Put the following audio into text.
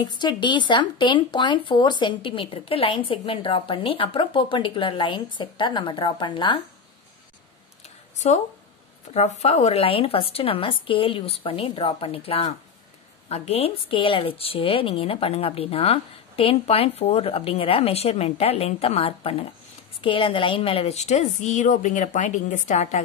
Next D sum 10.4 சென்டிமீட்டருக்கு line segment draw பண்ணி அப்புறம் perpendicular line sector நம்ம டிரா பண்ணலாம். ஸோ ரஃபா ஒரு லைன் ஃபர்ஸ்ட் நம்ம ஸ்கேல் யூஸ் பண்ணி டிரா பண்ணிக்கலாம். அகெயின் ஸ்கேலை வச்சு நீங்க என்ன பண்ணுங்க அப்படின்னா 10.4 அப்படிங்கிற மெஷர்மெண்ட்டை லென்த்தை மார்க் பண்ணுங்க. ஸ்கேல் அந்த லைன் மேல வச்சுட்டு 0 அப்படிங்கிற பாயிண்ட் இங்க ஸ்டார்ட் ஆகுது.